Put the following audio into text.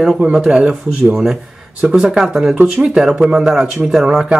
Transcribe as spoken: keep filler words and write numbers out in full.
Come materiale a fusione. Se questa carta è nel tuo cimitero, puoi mandare al cimitero una carta.